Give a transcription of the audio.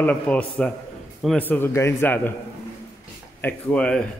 Apposta, non è stato organizzato. Ecco,